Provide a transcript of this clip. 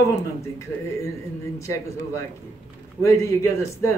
Government in Czechoslovakia. Where do you get a stamp?